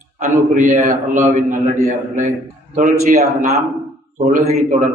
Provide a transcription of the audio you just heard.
அன்புக்குரிய அல்லாஹ்வின் நல்லடியார்களே, தொடர்ச்சியாக நாம் தொழுகை தொடர்.